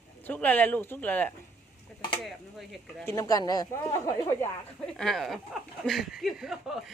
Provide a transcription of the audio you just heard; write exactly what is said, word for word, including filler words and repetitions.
สุกแล้วแหละลูกสุกแล้วแหละ ก็จะแซ่บนะเฮ้ยเห็ดก็ได้ กินน้ำกันเด้อ บ่ข่อยบ่อยาก อ้าว กินโลด